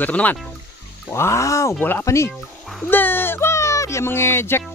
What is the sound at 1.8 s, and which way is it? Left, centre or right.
Speech, left.